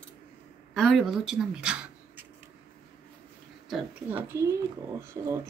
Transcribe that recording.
아무리 봐도 진합니다. 자, 이렇게 가지고 씻어.